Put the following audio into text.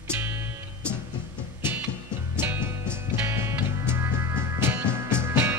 (no speech)